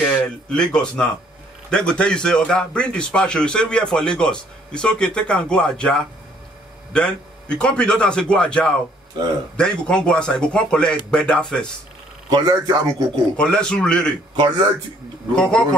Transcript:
Lagos now. Dem go tell you say, "Oga, bring dispatch o." You say, "Where for Lagos?" You say, "Okay, take am go Ajah." Then the company don tell am say go Ajah o. Then you go come go outside, you go come collect Egbeda first. Collect Amukoko. Collect Surulere. Collect. Come.